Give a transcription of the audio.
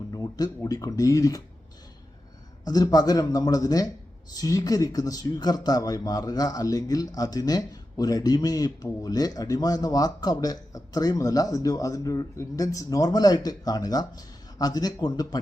മുന്നോട്ട് ഓടിക്കൊണ്ടേയിരിക്കും. അതിന് പകരം നമ്മളതിനെ സ്വീകരിക്കുന്ന സ്വീകർത്താവായി മാറുക, അല്ലെങ്കിൽ അതിനെ ഒരടിമയെ പോലെ, അടിമ എന്ന വാക്ക് അവിടെ അത്രയും അല്ല, അതിന്റെ ഇൻറ്റൻസ് നോർമലായിട്ട് കാണുക, അതിനെക്കൊണ്ട്.